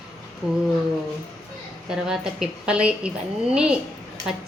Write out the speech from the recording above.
తర్వాత పిప్పలి, ఇవన్నీ.